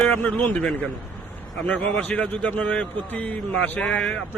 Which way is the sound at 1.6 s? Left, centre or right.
Left.